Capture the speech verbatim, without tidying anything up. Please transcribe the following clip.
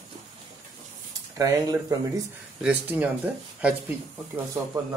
Triangular pyramid is resting on the H P. ஓகேவா? So அப்போ.